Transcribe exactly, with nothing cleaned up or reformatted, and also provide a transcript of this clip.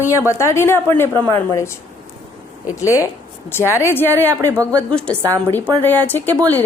અહીંયા બતાડીને આપણને પ્રમાણ મળે છે. એટલે જ્યારે જ્યારે આપણે ભગવદ્ ગોષ્ઠ સાંભળી પણ રહ્યા છે કે બોલી.